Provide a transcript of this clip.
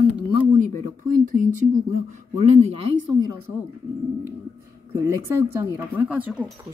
눈망울이 매력 포인트인 친구고요. 원래는 야행성이라서 그 렉사육장이라고 해가지고.